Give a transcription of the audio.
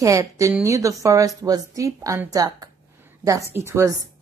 Scared, they knew the forest was deep and dark, that it was.